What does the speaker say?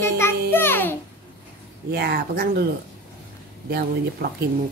Ya, pegang dulu. Dia mau nyeprokin.